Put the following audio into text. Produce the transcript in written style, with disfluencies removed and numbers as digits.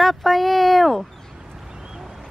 ราฟาเอล.